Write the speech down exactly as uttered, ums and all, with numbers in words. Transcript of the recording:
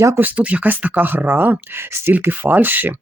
Якось тут якась така гра, стільки фальші.